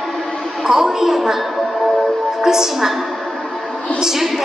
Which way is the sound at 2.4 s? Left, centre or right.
Centre.